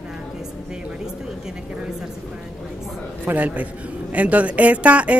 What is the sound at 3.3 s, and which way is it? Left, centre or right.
Speech, right.